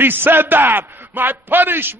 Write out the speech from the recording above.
He said that. My punishment.